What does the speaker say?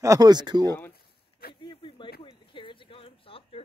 That was cool. Maybe if we microwave the carrots, it got them softer.